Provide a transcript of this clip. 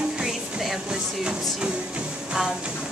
Increase the amplitude to